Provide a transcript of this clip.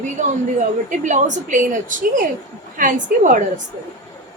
హెవీగా ఉంది కాబట్టి బ్లౌజ్ ప్లెయిన్ వచ్చి హ్యాండ్స్కి బార్డర్ వస్తుంది.